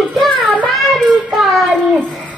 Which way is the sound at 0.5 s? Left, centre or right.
Centre.